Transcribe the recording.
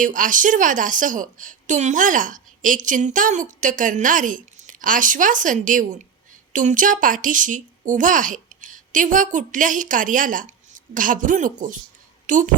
देव आशीर्वादासह तुम्हाला एक चिंतामुक्त करणारे आश्वासन देऊन तुमच्या पाठीशी उभा आहे. तेव्हा कुठल्याही कार्याला घाबरू नकोस. तू.